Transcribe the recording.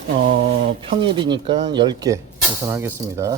평일이니까 10개 우선 하겠습니다.